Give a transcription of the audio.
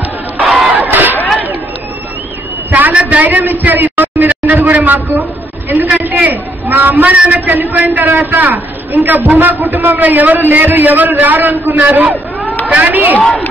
చాలా ధైర్యం ఇచ్చారు ఈ రోజు మీరందరూ కూడా మాకు. ఎందుకంటే మా అమ్మ నాన్న చనిపోయిన తర్వాత ఇంకా భూమా కుటుంబంలో ఎవరు లేరు, ఎవరు రారు అనుకున్నారు. కానీ